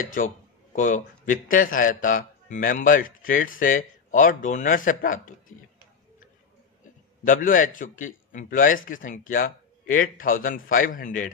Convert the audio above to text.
WHO को वित्तीय सहायता मेंबर स्टेट से और डोनर से प्राप्त होती है। WHO की एम्प्लॉयज़ की संख्या 8500।